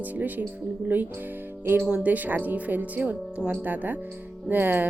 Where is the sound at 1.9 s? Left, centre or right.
Right.